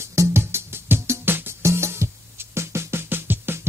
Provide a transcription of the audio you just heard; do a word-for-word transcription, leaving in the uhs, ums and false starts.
(no speech)